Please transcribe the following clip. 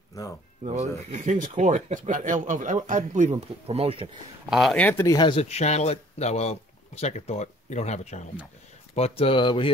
No. No, the King's Court. It's about Elvis. I believe in promotion. Anthony has a channel. No, well, second thought, you don't have a channel. No. But we're here.